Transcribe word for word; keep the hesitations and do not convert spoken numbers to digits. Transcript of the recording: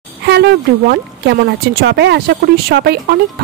Hello everyone, কেমন আছেন সবাই? আশা করি সবাই অনেক।